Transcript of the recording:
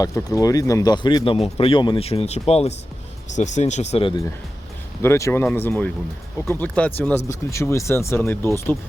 Так, то крило в рідному, дах в рідному, прийоми нічого не чіпались, все інше всередині. До речі, вона на зимовій гумі. По комплектації у нас безключовий сенсорний доступ.